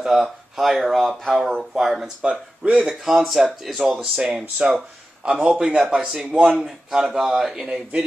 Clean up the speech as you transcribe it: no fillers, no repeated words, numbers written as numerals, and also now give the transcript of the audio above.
Higher power requirements, but really the concept is all the same. So I'm hoping that by seeing one kind of in a video